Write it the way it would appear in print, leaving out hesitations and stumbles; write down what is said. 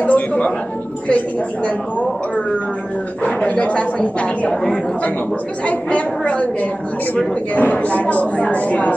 Don't know kung siya yung tinitingnan ko or yung nagsasalita sa Because I've met her already. We were together last year sa